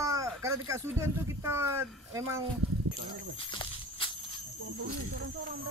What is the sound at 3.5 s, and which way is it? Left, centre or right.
Walk, centre.